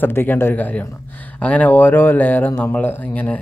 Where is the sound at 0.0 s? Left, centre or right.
Left.